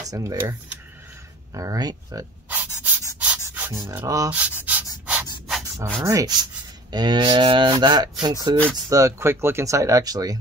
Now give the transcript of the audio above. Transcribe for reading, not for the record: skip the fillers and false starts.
In there. All right, but clean that off. All right, and that concludes the quick look inside. Actually,